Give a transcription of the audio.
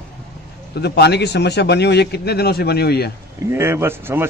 तो जो पानी की समस्या बनी हुई है कितने दिनों से बनी हुई है? ये बस समस्या।